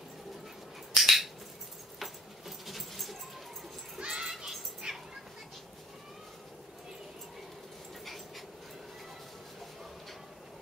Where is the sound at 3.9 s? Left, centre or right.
Right.